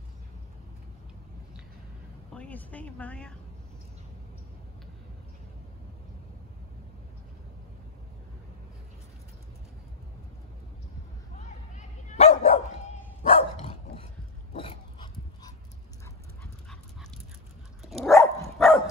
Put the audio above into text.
What do you see, Maya?